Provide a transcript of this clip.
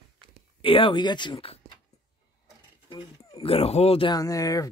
Yeah, we got a hole down there.